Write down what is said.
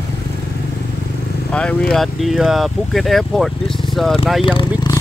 Alright, we are at the Phuket Airport. This is Naiyang Beach.